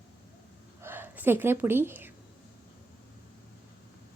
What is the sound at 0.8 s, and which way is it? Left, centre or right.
Gasp, centre.